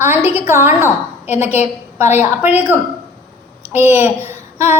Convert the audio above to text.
ആൻറ്റിക്ക് കാണണോ എന്നൊക്കെ പറയാം. അപ്പോഴേക്കും ഈ